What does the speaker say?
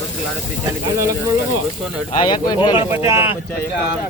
38, 40, 42, 248, 51.